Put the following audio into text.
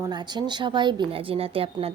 কেমন আছেন সবাই? বিনা জিনাতে আপনাদের।